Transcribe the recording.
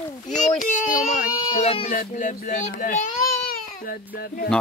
You always steal mine. Blah, blah, blah, blah, blah. Blah, blah, blah.